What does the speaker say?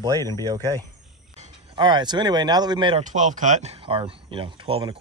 Blade and be okay. All right, so anyway, now that we've made our 12 cut, our, 12 1/4.